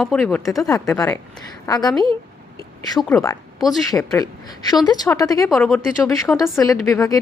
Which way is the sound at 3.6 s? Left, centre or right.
Centre.